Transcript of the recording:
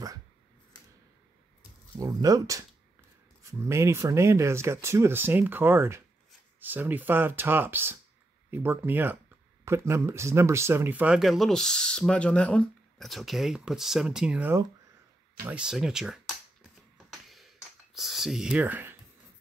A little note from Manny Fernandez. Got two of the same card. 75 Topps. He worked me up. Put his number 75. Got a little smudge on that one. That's okay. Put 17-0. Nice signature. Let's see here.